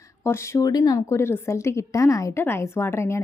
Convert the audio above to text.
കുറച്ചുകൂടി നമുക്കൊരു റിസൾട്ട് കിട്ടാനായിട്ട് റൈസ് വാട്ടർ തന്നെയാണ്.